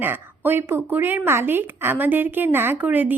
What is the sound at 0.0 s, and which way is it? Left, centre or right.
Speech, right.